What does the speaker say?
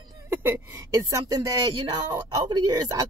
It's something that, you know, over the years, I